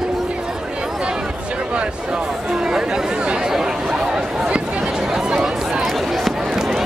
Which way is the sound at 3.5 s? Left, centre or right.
Centre.